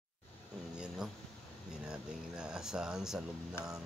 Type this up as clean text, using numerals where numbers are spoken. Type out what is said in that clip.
Yan, no? Hindi natin inaasahan sa loob ng